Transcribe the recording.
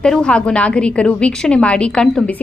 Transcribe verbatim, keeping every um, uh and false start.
ಹಾಗೂ ನಾಗರಿಕರು ವೀಕ್ಷಣೆ ಮಾಡಿ ಕಣ್ತುಂಬಿಸಿ.